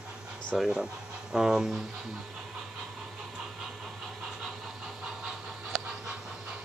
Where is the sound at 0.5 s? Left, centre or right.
Centre.